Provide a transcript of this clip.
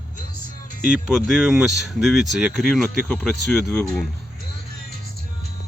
І подивимось, дивіться, як рівно, тихо працює двигун.